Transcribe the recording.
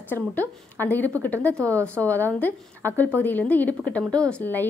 மட்டும் அந்த இடுப்புக்கிட்ட இருந்து ஸோ அதாவது அக்குள் பகுதியிலேருந்து இடுப்புக்கிட்ட மட்டும்.